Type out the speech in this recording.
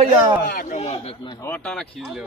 भैया। हटा ना खींच ले।